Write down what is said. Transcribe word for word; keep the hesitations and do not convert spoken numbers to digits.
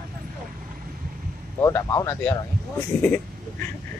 Oh, enggak mau nanti ya orangnya.